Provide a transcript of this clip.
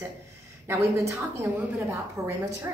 Now we've been talking a little bit about perimeter.